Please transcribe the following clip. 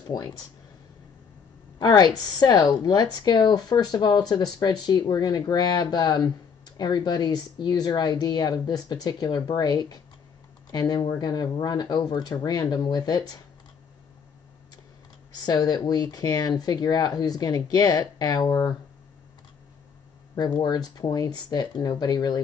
Points. All right, so let's go first of all to the spreadsheet. We're going to grab everybody's user ID out of this particular break, and then we're going to run over to random with it so that we can figure out who's going to get our rewards points that nobody really